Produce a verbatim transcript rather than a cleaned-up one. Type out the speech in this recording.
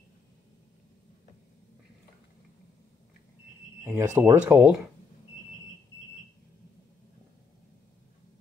And yes, the water's cold.